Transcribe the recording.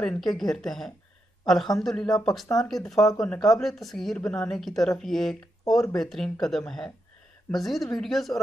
इनके घेरते हैं। अल्हम्दुलिल्लाह, पाकिस्तान के दिफा को नाकाबिल तस्ख़ीर बनाने की तरफ ये एक और बेहतरीन कदम है। मज़ीद वीडियोज़ और।